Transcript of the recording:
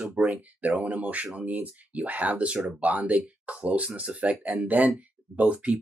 bring their own emotional needs. You have the sort of bonding, closeness effect, and then both people.